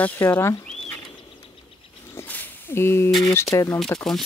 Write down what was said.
Kalafiora. I jeszcze jedną taką